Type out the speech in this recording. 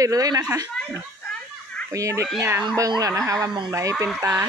เลยนะคะ พ่อใหญ่เล็กย่างเบิ่งแล้วนะคะ ว่าหม่องใดเป็นตา